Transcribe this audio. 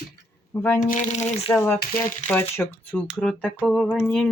ванільний, взяла 5 пачок цукру такого ванільного.